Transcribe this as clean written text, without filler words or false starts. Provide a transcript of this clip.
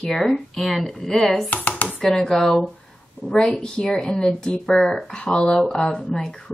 Here, and this is gonna go right here in the deeper hollow of my crease.